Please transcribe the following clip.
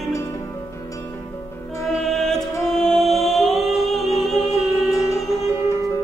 At home.